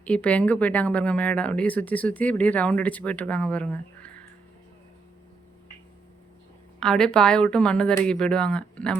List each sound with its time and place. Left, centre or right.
0.0 s speech: centre
6.7 s speech: centre